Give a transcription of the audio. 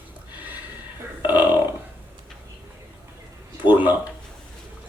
Poorna.